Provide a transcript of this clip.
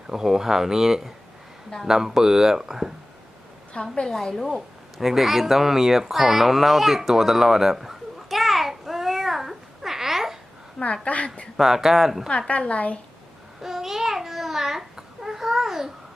โอ้โหหางนี่ ดำปื้ออะ ช้างเป็นไรลูก เด็กๆนี่ต้องมีแบบของเน่าๆติดตัวตลอดอะ หมา หมากัด หมากัด หมากัดอะไร เรียกหมาห้อง